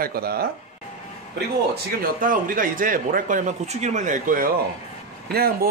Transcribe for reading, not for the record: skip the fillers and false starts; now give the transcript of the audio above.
할 거다. 그리고 지금 여기다가 우리가 이제 뭘 할 거냐면 고추기름을 낼 거예요. 그냥 뭐.